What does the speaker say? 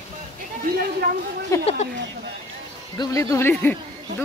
दुब्ली दुब्ली।